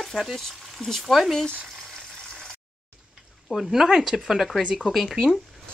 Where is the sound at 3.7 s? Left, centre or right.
Centre.